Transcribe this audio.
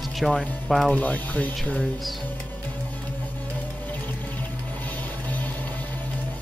This giant whale-like creature is.